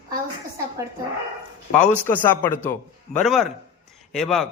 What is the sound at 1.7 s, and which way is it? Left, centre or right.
A man's voice, centre.